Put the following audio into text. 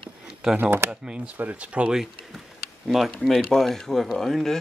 Don't know what that means, but it's probably made by whoever owned it.